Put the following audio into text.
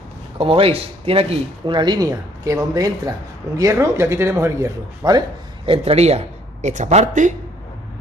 Como veis, tiene aquí una línea que es donde entra un hierro y aquí tenemos el hierro, ¿vale? Entraría esta parte.